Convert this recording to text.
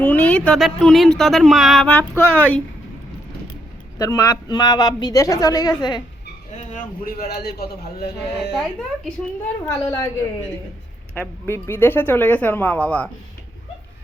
টুনি, তোদের টুনি, তোদের মা বাপ কই? তোর মা বাপ বিদেশে চলে গেছে। এরকম ঘুরে বেড়ালে কত ভালো লাগে। তাই তো, কি সুন্দর ভালো লাগে। বিদেশে চলে গেছে ওর মা বাবা।